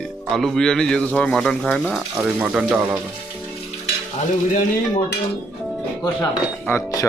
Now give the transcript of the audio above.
আলু বিরিয়ানি, যেহেতু সবাই মাটন খায় না, আর এই মাটনটা আলাদা। আলু বিরিয়ানি, মটন কষা। আচ্ছা।